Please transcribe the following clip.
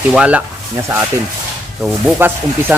Tiwala niya sa atin. So bukas umpisa.